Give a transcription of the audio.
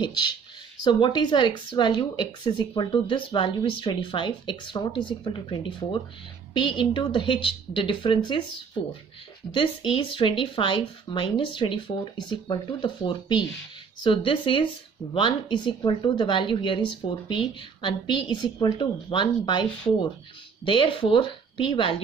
H. So what is our x value? X is equal to, this value is 25, x naught is equal to 24, p into the h, the difference is 4. This is 25 minus 24 is equal to the 4p. So this is 1 is equal to, the value here is 4p, and p is equal to 1 by 4. Therefore, p value